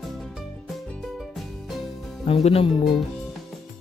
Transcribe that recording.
I'm gonna move.